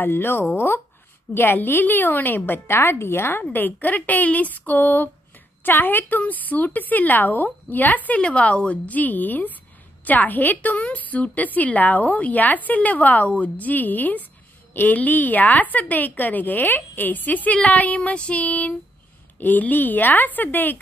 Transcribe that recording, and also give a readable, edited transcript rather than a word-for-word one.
लोप, गैलीलियो ने बता दिया देकर टेलीस्कोप। चाहे तुम सूट सिलाओ या सिलवाओ जीन्स, चाहे तुम सूट सिलाओ या सिलवाओ जीन्स, एलियास देकर गए ऐसी सिलाई मशीन। एलियास।